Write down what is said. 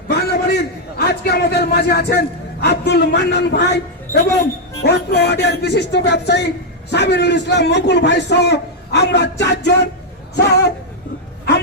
বাংলাবাড়ির আজকে আমাদের মাঝে আছেন আব্দুল মান্নান ভাই এবং অত্র ওয়ার্ডের বিশিষ্ট ব্যবসায়ী সাবিরুল ইসলাম মুকুল ভাই সহ আমরা চারজন সহ।